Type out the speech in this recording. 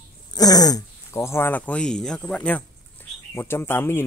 Có hoa là có hỉ nhá các bạn nhá. 180.000.